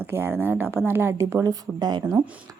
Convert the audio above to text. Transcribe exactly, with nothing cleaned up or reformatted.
ഒക്കെ ആയിരുന്നു കേട്ടോ. അപ്പോൾ നല്ല അടിപൊളി ഫുഡായിരുന്നു.